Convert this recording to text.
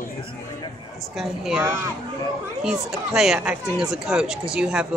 This guy here, he's a player acting as a coach because you have